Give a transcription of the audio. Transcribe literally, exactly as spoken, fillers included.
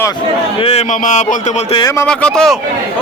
এ মামা বলতে বলতে, এ মামা কত?